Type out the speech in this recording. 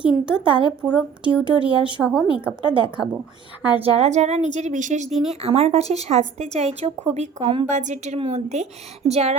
কিন্তু তাহলে পুরো টিউটোরিয়াল সহ মেকআপটা দেখাবো। আর যারা যারা নিজের বিশেষ দিনে আমার কাছে সাজতে চাইছো খুবই কম বাজেটের মধ্যে, যারা।